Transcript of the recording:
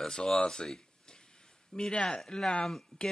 Eso es así. Mira, la que